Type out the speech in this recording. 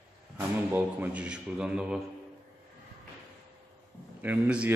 Həmin balkona giriş buradan da var. Evimiz.